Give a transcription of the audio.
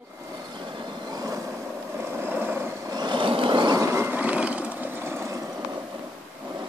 (no speech)